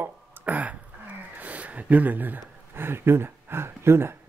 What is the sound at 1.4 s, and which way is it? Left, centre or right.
Speech, right.